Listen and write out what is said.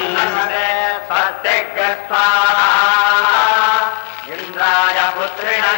स्वस्तिग् स्वाहा। इन्द्राय पुत्रिण।